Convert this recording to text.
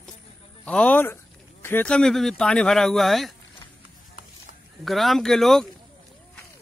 और खेतों में भी पानी भरा हुआ है। ग्राम के लोग।